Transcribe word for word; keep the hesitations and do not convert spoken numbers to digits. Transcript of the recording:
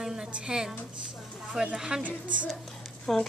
The tens for the hundreds. Okay.